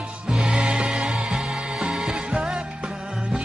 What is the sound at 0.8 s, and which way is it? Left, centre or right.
Music, centre.